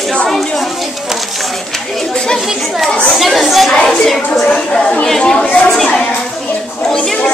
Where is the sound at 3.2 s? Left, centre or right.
Centre.